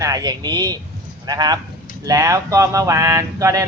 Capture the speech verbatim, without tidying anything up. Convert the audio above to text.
ณะอย่างนี้นะครับ แล้วก็เมื่อวานก็ได้